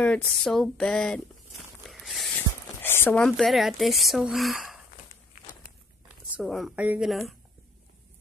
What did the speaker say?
Hurts so bad. So I'm better at this. So are you gonna?